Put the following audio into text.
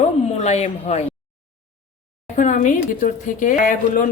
মোলায়েম হয়। এখন আমি ভিতর থেকে পায়াগুলো।